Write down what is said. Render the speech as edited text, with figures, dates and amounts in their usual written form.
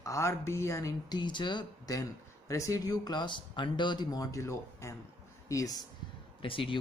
R be an integer, then residue class under the modulo m is residue.